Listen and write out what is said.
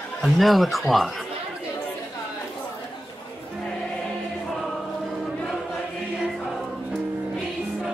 And now the choir.